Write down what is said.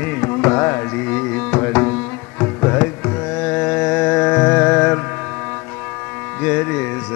பாடி பணி பக்தர்.